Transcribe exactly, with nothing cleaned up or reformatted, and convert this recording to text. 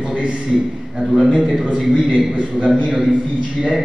Potessi naturalmente proseguire in questo cammino difficile.